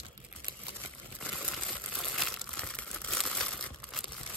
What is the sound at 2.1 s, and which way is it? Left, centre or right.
Crumpling, centre.